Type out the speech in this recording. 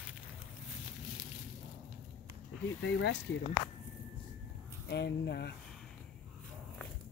They rescued him. And